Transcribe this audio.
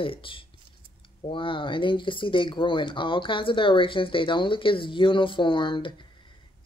Wow, and then you can see they grow in all kinds of directions. They don't look as uniformed.